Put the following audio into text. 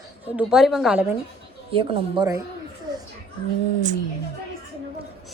दुपारी पण खायला मी एक नंबर आहे.